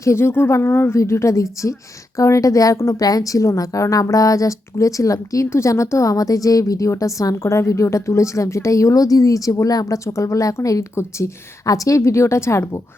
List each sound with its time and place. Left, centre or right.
0.0 s a woman's voice: left